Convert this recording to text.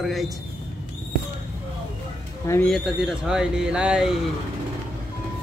Guys. हामी यतातिर छ अहिलेलाई।